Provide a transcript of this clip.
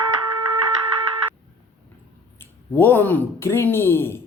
Om Kirini.